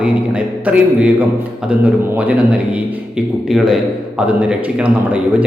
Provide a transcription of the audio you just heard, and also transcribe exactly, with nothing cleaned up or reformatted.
മാറിയിരിക്കുകയാണ്. എത്രയും വേഗം അതിൽ നിന്നൊരു മോചനം നൽകി ഈ കുട്ടികളെ അതിൽ നിന്ന് രക്ഷിക്കണം. നമ്മുടെ യുവജന.